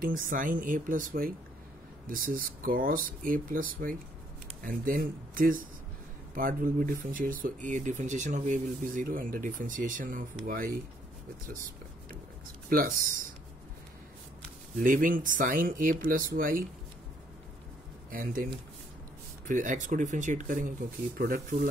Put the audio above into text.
Sin a plus y, this is cos a plus y, and then this part will be differentiated, so a differentiation of a will be 0 and the differentiation of y with respect to x plus leaving sin a plus y, and then फिर x को differentiate करेंगे क्योंकि product rule.